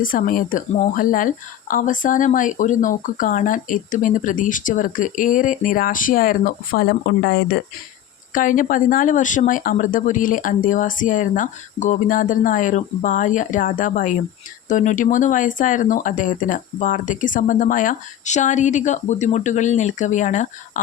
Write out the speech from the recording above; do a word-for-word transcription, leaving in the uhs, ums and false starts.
സമയത്ത് മോഹൻലാൽ അവസാനമായി ഒരു നോക്ക് കാണാൻ എത്തുമെന്ന് പ്രതീക്ഷിച്ചവർക്ക് ഏറെ നിരാശയായിരുന്നു ഫലം ഉണ്ടായത്. കഴിഞ്ഞ പതിനാല് വർഷമായി അമൃതപുരിയിലെ അന്തേവാസിയായിരുന്ന ഗോപിനാഥൻ നായരും ഭാര്യ രാധാബായിയും. തൊണ്ണൂറ്റിമൂന്ന് വയസ്സായിരുന്നു അദ്ദേഹത്തിന്. വാർദ്ധക്യ സംബന്ധമായ ശാരീരിക ബുദ്ധിമുട്ടുകളിൽ നിൽക്കവെയാണ്.